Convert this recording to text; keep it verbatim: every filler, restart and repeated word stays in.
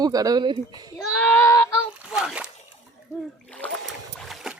கடவுளே.